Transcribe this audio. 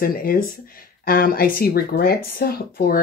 Is. I see regrets for.